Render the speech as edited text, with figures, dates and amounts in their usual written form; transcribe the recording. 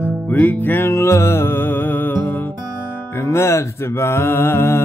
We can love, and that's divine.